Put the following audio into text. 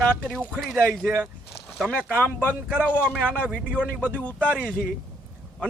કાંકરી ઉખડી જાય છે. તમે કામ બંધ કરાવો, અમે આના વિડીયોની બધી ઉતારી છે.